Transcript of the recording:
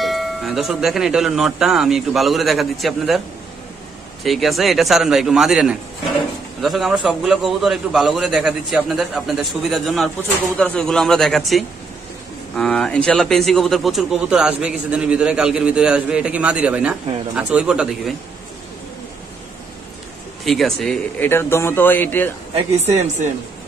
হ্যাঁ দর্শক দেখেন, এটা হলো নটটা, আমি একটু ভালো করে দেখা দিচ্ছি আপনাদের। ঠিক আছে, এটা ছাড়েন ভাই, একটু মাদিরে নেন। দর্শক আমরা সবগুলো কবুতর একটু ভালো করে দেখা দিচ্ছি আপনাদের সুবিধার জন্য। আর প্রচুর কবুতর আছে, ওইগুলো আমরা দেখাচ্ছি। ইনশাল্লাহ পেন্সি কবুতর প্রচুর কবুতর আসবে কিছুদিনের ভিতরে, কালকের ভিতরে আসবে। এটা কি মাদিরা ভাই না? হ্যাঁ, আচ্ছা ওই পরটা দেখি ভাই। ঠিক আছে, এটার দম তো এটা একই সেম সেম।